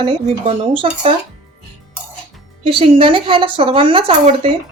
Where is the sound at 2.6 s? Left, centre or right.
Right.